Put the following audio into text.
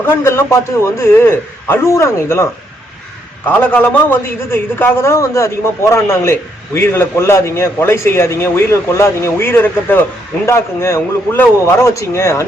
மகான்கள்லாம் பார்த்து வந்து அழுகுறாங்க. இதெல்லாம் காலகாலமா வந்து இதுக்காக தான் வந்து அதிகமா போராடினாங்களே. உயிர்களை கொல்லாதீங்க, கொலை செய்யாதீங்க, உயிர்களை கொல்லாதீங்க, உயிரிறக்கத்தை உண்டாக்குங்க, உங்களுக்குள்ள வர வச்சிங்க.